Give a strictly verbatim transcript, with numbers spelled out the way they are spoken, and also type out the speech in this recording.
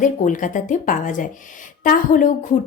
কলকাতাতে পাওয়া যায়, তা হলো।